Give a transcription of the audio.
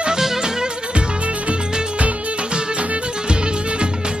(no speech)